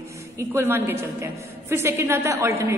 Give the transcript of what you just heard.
Equal मान के चलते हैं। फिर सेकंड आता है ऑल्टरनेटिव।